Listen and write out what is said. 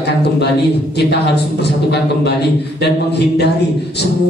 Kembali, kita harus mempersatukan kembali dan menghindari semua.